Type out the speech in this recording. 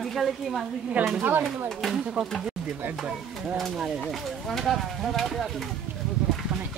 বিকালে কি মাছ বিক্রি করেন? কত? একবারে। মানে।